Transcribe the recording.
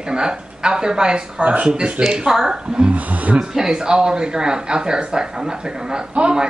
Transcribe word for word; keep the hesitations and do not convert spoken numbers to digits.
Them up. Out there by his car, the state car, there was pennies all over the ground out there. It's like, I'm not picking them up. I'm like,